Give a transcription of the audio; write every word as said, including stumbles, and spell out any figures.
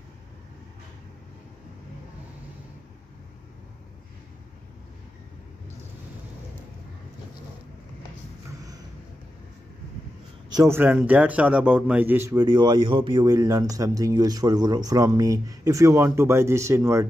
So friend, that's all about my this video. I hope you will learn something useful from me. If you want to buy this inverter,